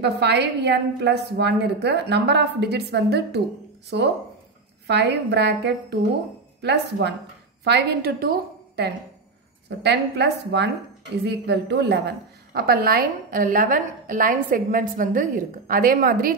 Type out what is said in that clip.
இப்போ 5n plus 1 இருக்குது. Number of digits வந்து 2. So 5 bracket 2 plus 1, 5 into 2 10. So 10 plus 1 is equal to 11. அப்போ 11 line segments வந்து இருக்குது. அதே மாதிரி.